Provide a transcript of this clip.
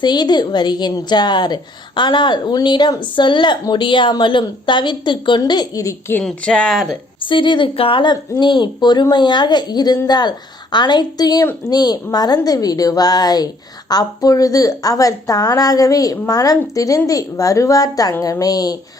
செய்து வருகின்றார். ஆனால் உன்னிடம் சொல்ல முடியாமலும் தவித்து கொண்டு இருக்கின்றார். சிறிது காலம் நீ பொறுமையாக இருந்தால் அனைத்தையும் நீ மறந்து விடுவாய். அப்பொழுது அவர் தானாகவே மனம் திருந்தி வருவார் தங்கமே.